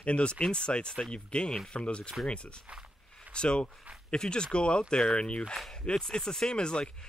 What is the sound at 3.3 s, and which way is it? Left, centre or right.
Speech, left.